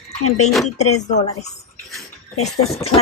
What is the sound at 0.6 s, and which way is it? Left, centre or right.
Speech, left.